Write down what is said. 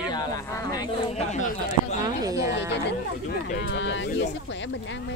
Đó thì gia đình nhiều sức khỏe, bình an.